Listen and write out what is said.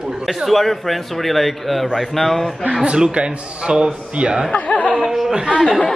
There's two other friends already like arrived now. It's Luca and Sofia.